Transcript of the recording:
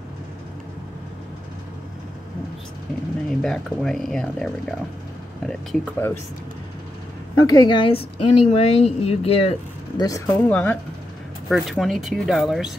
May back away. Yeah, there we go. Got it too close. Okay, guys. Anyway, you get this whole lot for $22.